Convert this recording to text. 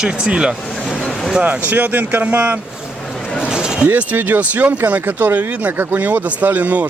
Цілях. Так, ще один карман. Есть видеосъемка, на которой видно, как у него достали нож.